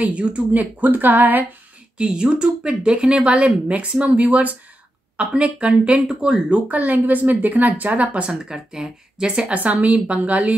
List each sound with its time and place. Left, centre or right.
0.0 s a woman's voice: right
2.0 s a woman's voice: centre
6.0 s speech: centre
6.7 s a woman's voice: right